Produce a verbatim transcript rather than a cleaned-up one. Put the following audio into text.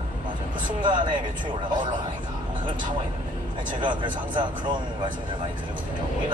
맞아요. 그 순간에 매출이 올라가요. 올라가니까 그걸 참아야 되네. 아니, 제가 그래서 항상 그런 말씀들을 많이 드리거든요. 우리나라.